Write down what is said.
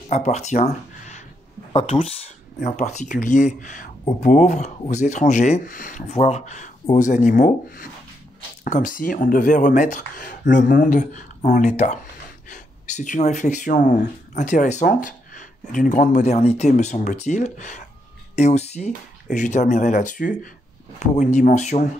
appartient à tous, et en particulier aux pauvres, aux étrangers, voire aux animaux, comme si on devait remettre le monde en l'état. C'est une réflexion intéressante, d'une grande modernité me semble-t-il, et aussi, et je terminerai là-dessus, pour une dimension